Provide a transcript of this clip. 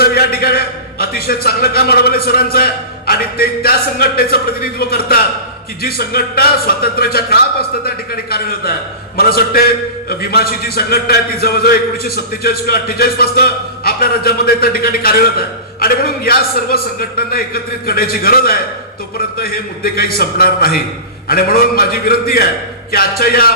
या ठिकाणी अतिशय चांगलं काम अडवले सरांचं आहे आणि ते त्या संघटनेचं प्रतिनिधित्व करतात की जी संघटना स्वातंत्र्याच्या काळापासून त्या ठिकाणी कार्यरत आहे. मला असं वाटते विमाची जी संघटना आहे ती जवळजवळ 1947 किंवा 48 पासून आपल्या राज्यामध्ये त्या ठिकाणी कार्यरत आहे आणि म्हणून या सर्व संघटनांना एकत्रित करण्याची गरज आहे. तोपर्यंत हे मुद्दे काही संपणार नाही आणि म्हणून माझी विनंती आहे की आजच्या या.